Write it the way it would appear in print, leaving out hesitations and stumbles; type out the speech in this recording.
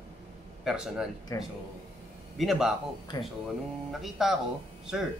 Personal. Okay. So, binaba ko. Okay. So, nung nakita ko, "Sir,